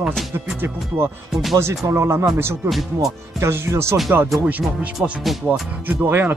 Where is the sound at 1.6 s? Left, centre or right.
Right.